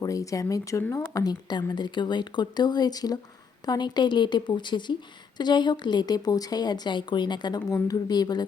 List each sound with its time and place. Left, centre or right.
0.0 s speech: left
0.9 s a woman's voice: left
3.7 s a woman's voice: left
7.9 s speech: left